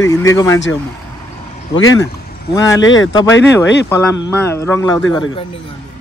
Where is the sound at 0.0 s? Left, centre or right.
Centre.